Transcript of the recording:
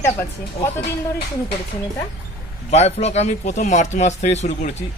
আছে। কতদিন ধরে শুরু করেছেন এটা? বায়োফ্লক আমি প্রথম মার্চ মাস থেকে শুরু করেছি।